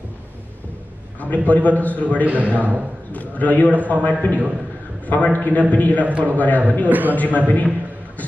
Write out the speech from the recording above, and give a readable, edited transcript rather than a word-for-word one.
हामीले परिवर्तन सुरुबाटै गरेर हो र यो एउटा फर्मेट पनि हो। फर्मेट किन पनि यसलाई फलो गरे भने अरू कन्ट्रीमा पनि।